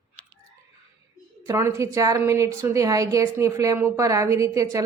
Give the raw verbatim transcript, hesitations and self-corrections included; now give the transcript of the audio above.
ત્રણથી ચાર મિનિટ સુધી હાઈ ગેસની ફ્લેમ ઉપર આવી રીતે.